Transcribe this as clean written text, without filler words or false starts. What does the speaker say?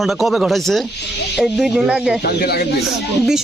ঘটনাটা কবে ঘটাইছে? এই 2 দিন আগে।